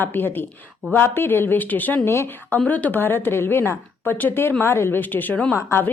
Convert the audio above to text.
આપી હતી. વાપી રેલવે સ્ટેશનને અમૃત ભારત રેલવેના 75માં રેલવે સ્ટેશનોમાં આવરી.